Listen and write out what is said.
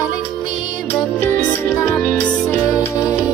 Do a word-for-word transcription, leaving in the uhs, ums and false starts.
Telling me that things are not the same.